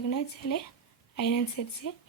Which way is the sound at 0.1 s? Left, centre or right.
Left.